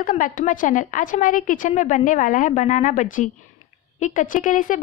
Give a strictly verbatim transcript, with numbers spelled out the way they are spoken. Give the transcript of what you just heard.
Welcome back to my channel. आज हमारे kitchen में बनने वाला है बनाना भज्जी। ये कच्चे केले से।